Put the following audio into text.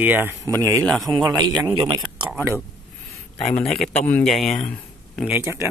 Thì mình nghĩ là không có lấy gắn vô máy cắt cỏ được. Tại mình thấy cái tum vậy mình nghĩ chắc gắn.